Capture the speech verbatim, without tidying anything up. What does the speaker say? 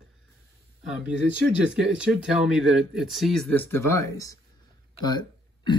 Um, because it should just get, it should tell me that it, it sees this device, but.